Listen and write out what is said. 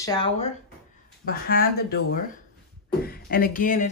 Shower behind the door. And again, it